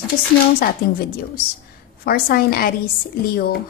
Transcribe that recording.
Messages nyo sa ating videos. Fire sign, Aries, Leo,